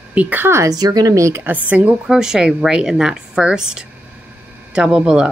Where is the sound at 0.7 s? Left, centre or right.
Right.